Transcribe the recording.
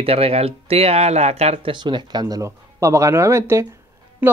Te regaltea la carta es un escándalo. Vamos acá nuevamente.